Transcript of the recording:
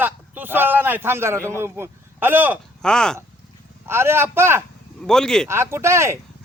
तू सोडला नाही, थांब जरा. हॅलो. हा. अरे आप्पा. बोल की. आ, कुठं आहे?